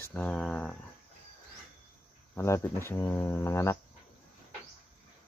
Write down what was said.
Na malapit na siyang manganak.